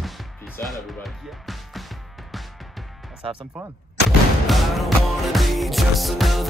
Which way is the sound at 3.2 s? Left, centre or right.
Centre.